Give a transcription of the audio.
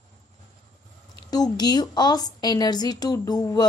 To give us energy to do work.